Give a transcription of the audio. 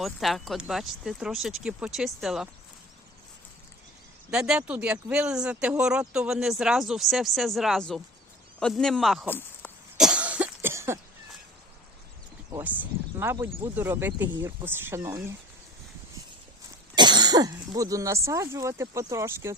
Отак, от, бачите, трошечки почистила. Да де тут, як вилизати город, то вони зразу все-все зразу. Одним махом. Ось, мабуть, буду робити гірку, шановні. Буду насаджувати потрошки.